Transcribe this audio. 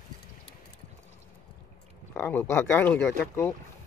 Thả 13 cái luôn cho chắc cú.